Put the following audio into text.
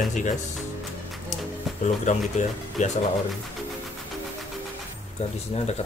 Sih guys, hologram gitu ya, biasalah ori. Juga di sini ada.